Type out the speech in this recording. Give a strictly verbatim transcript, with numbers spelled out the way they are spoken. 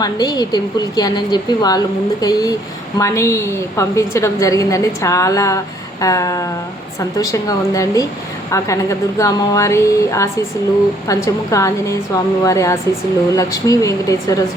అండి ఈ టెంపుల్కి అని చెప్పి వాళ్ళు ముందుకయ్యి మనీ పంపించడం జరిగిందండి. చాలా సంతోషంగా ఉందండి. ఆ కనకదుర్గ అమ్మవారి ఆశీస్సులు, పంచముఖ ఆంజనేయ స్వామి వారి ఆశీస్సులు, లక్ష్మీ వెంకటేశ్వర.